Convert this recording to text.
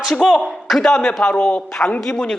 마치고 그 다음에 바로 반기문이.